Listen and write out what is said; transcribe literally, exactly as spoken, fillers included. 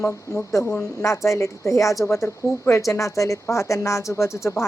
मग मुग्ध होऊन नाचायले तिथं. हे आजोबा तर खूप वेळचे नाचायलेत. पहा, त्यांना आजूबाजूचं भान.